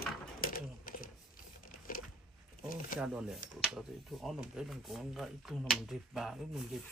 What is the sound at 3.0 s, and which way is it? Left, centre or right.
Speech, centre.